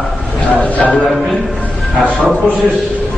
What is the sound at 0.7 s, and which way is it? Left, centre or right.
Speech, left.